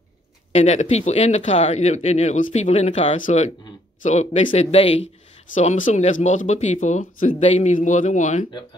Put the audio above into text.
And that the people in the car, and it was people in the car, so they said they. So I'm assuming there's multiple people, since they means more than one. Yep.